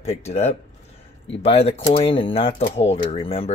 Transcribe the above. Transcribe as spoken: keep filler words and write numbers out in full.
Picked it up. You buy the coin and not the holder, remember?